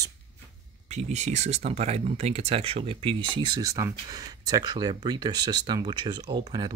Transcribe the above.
PVC system, but I don't think it's actually a PVC system. It's actually a breather system, which is open at